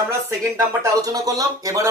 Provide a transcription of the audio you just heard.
আমরা সেকেন্ড নাম্বারটা আলোচনা করলাম। এবার।